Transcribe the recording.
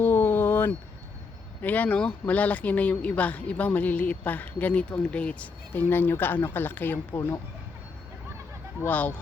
Ayan oh, malalaki na yung iba. Iba maliliit pa. Ganito ang dates. Tingnan nyo gaano kalaki yung puno. Wow.